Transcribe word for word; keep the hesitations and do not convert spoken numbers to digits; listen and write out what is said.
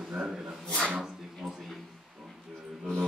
Et la confiance des conseillers. Donc loolu.